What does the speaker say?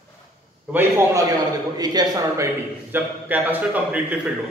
वही फॉर्मूला आ गया हमारा, देखो A K epsilon by D, जब capacitor completely filled हो।